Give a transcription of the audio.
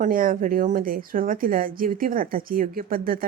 पण या व्हिडिओमध्ये सुरुवातीला जिवती व्रताची योग्य पद्धत.